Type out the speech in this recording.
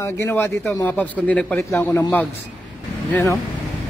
Ginawa dito mga paps, kundi nagpalit lang ako ng mags. Yan o.